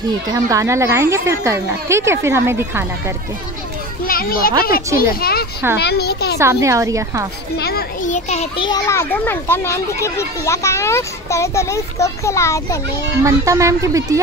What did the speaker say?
ठीक है, हम गाना लगाएंगे फिर करना, ठीक है, फिर हमें दिखाना करके। मैम बहुत अच्छी लग। हाँ मैम ये कहती सामने और ये, हाँ मैम ये कहती है लादो मनता मैम की बिटिया कहाँ है, चलो चलो इसको खिला चले। मनता मैम की बिटिया।